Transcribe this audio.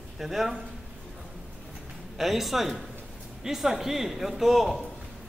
Entenderam? É isso aí. Isso aqui eu tô.